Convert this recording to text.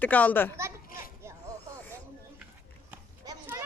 Kaldı. Ya oho, ben bunu.